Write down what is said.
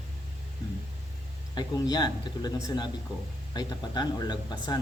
Ay kung yan, katulad ng sinabi ko, ay tapatan o lagpasan.